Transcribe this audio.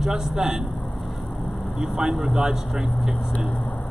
Just then, you find where God's strength kicks in.